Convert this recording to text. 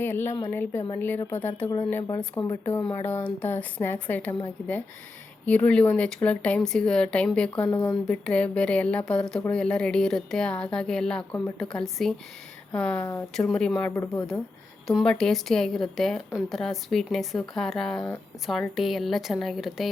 ಎಲ್ಲ ಮನೇಲಿರೋ ಪದಾರ್ಥಗಳನ್ನೇ ಬಳಸ್ಕೊಂಬಿಟ್ಟು ಮಾಡೋ ಅಂಥ ಸ್ನ್ಯಾಕ್ಸ್ ಐಟಮ್ ಆಗಿದೆ. ಈರುಳ್ಳಿ ಒಂದು ಹೆಚ್ಕೊಳ್ಳೋಕೆ ಟೈಮ್ ಬೇಕು ಅನ್ನೋದೊಂದು ಬಿಟ್ಟರೆ ಬೇರೆ ಎಲ್ಲ ಪದಾರ್ಥಗಳು ಎಲ್ಲ ರೆಡಿ ಇರುತ್ತೆ. ಹಾಗಾಗಿ ಎಲ್ಲ ಹಾಕ್ಕೊಂಬಿಟ್ಟು ಕಲಸಿ ಚುರುಮುರಿ ಮಾಡಿಬಿಡ್ಬೋದು. ತುಂಬ ಟೇಸ್ಟಿಯಾಗಿರುತ್ತೆ. ಒಂಥರ ಸ್ವೀಟ್ನೆಸ್ಸು, ಖಾರ, ಸಾಲ್ಟಿ ಎಲ್ಲ ಚೆನ್ನಾಗಿರುತ್ತೆ.